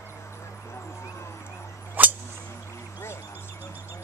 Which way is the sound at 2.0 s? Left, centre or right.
Right.